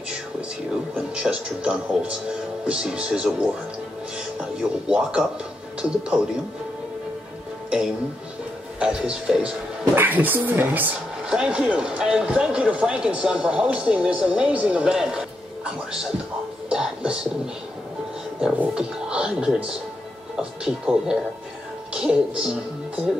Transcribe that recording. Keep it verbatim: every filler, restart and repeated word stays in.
With you when Chester Dunholtz receives his award. Now you'll walk up to the podium, aim at his face. At his face. Thank you, and thank you to Frank and Son for hosting this amazing event. I'm going to set them off. Dad, listen to me. There will be hundreds of people there. Kids. Mm-hmm.